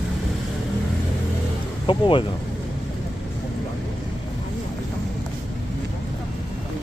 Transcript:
또 뽑아야 되나?